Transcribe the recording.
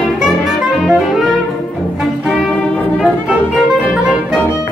(no speech)